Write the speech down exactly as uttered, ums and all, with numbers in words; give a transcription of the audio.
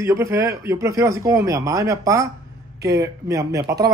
Yo prefiero, yo prefiero así como mi mamá y mi papá, que mi, mi papá trabajaba.